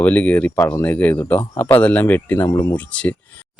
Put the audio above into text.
കയറി പടർന്നേക്ക് കേട്ടോ. അപ്പോൾ അതെല്ലാം വെട്ടി നമ്മൾ മുറിച്ച്.